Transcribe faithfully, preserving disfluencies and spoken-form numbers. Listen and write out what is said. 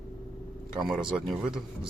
Камера заднього виду.